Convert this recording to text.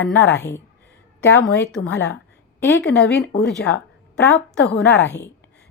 आणणार आहे. त्यामुळे तुम्हाला एक नवीन ऊर्जा प्राप्त होणार आहे.